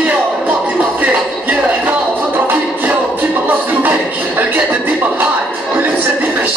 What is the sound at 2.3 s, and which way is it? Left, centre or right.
Music, right.